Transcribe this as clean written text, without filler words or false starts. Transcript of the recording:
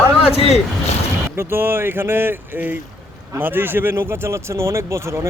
ভালো আছি। আপনি তো এখানে এই মাঝি হিসেবে নৌকা চালাচ্ছেন অনেক বছর, অনেক।